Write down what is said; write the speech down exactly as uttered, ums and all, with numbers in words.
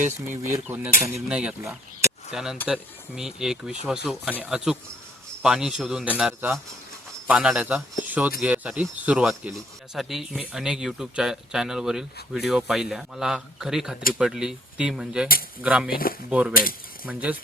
मी विहीर खोदण्याचा निर्णय घेतला. त्यानंतर मी एक विश्वासू आणि अचूक पाणी शोधून देणारा पानाड्याचा शोध घेण्यासाठी सुरुवात केली. त्यासाठी मी अनेक यूट्यूब चॅ चॅनलवरील व्हिडिओ पाहिल्या. मला खरी खात्री पडली ती म्हणजे ग्रामीण बोरवेल म्हणजेच.